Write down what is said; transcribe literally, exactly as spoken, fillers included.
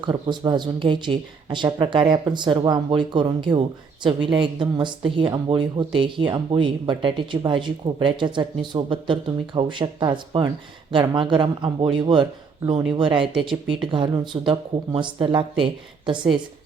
खरपूस भाजून घ्यायची. अशा प्रकारे आपण सर्व आंबोळी करून घेऊ. चवीला एकदम मस्त ही आंबोळी होते. ही आंबोळी बटाट्याची भाजी खोबऱ्याच्या चटणीसोबत तर तुम्ही खाऊ शकताच, पण गरमागरम आंबोळीवर लोणी व रायत्याचे पीठ घालून सुद्धा खूप मस्त लागते. तसेच.